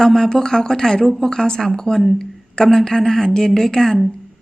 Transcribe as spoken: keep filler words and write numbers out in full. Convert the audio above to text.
ต่อมาพวกเขาก็ถ่ายรูปพวกเขาสามคนกำลังทานอาหารเย็นด้วยกัน